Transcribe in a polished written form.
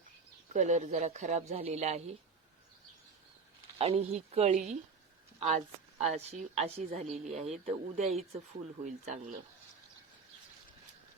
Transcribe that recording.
Colour जरा खराब झालेला आहे आणि ही कळी आज अशी अशी झालेली आहे, तर उद्या हिचं फूल होईल चांगलं.